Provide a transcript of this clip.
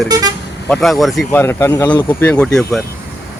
இருக்குது. பற்றாக்குறைச்சிக்கு பாருங்கள், டன் கணக்கில் குப்பையும் கொட்டி வைப்பார்.